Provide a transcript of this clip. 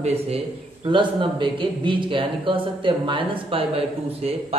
से +90 के बीच का, यानी कह सकते हैं -π/2 से।